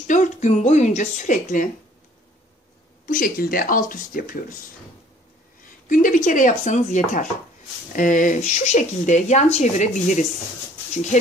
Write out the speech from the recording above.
4 gün boyunca sürekli bu şekilde alt üst yapıyoruz. Günde bir kere yapsanız yeter. Şu şekilde yan çevirebiliriz. Çünkü